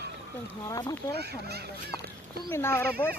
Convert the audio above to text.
তুমি না ওরা বস।